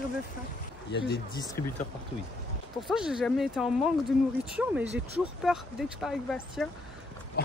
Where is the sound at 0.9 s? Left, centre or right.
Left.